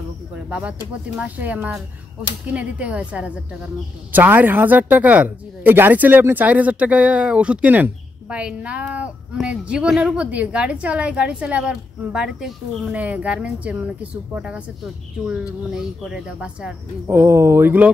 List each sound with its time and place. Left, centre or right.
1.1 s a woman's voice: right
12.9 s a woman's voice: right
17.1 s speech: right